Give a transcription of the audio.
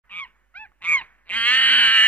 (no speech)